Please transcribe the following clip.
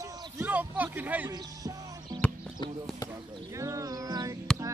You don't fucking hate me. Who the fuck are you?